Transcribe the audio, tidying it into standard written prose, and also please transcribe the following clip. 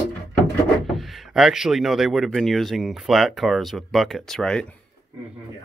Actually, no, they would have been using flat cars with buckets, right? Mm-hmm. Yeah.